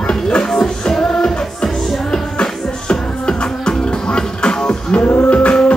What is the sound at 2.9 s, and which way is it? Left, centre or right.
Music, left.